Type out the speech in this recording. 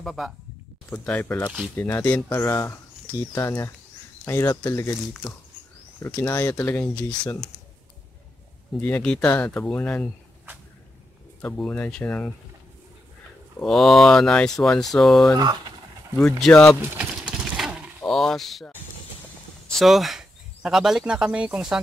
Baba. Punta tayo, palapitin natin para kita niya. Mahirap talaga dito. Pero kinaya talaga ni Jason. Hindi nakita, natabunan. Tabunan siya ng... Oh, nice one, son. Good job. Oh, So, nakabalik na kami kung saan.